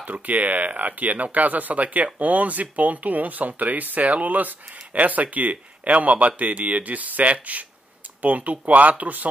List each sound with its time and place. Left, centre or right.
0.0 s speech: right